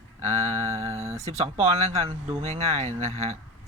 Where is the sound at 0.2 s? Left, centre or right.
Centre.